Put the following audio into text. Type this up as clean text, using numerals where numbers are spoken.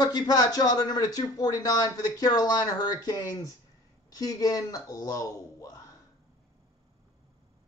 Rookie patch auto number 249 for the Carolina Hurricanes, Keegan Lowe.